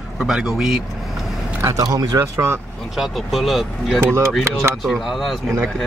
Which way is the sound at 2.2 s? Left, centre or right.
Right.